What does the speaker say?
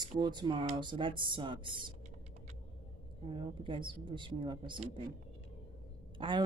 School tomorrow, so that sucks. I hope you guys wish me luck or something. I don't.